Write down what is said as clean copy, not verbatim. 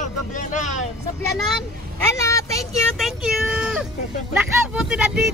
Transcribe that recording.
Sa Biyanan. Sa Biyanan. Hello, thank you, thank you. Nakabuti na dito.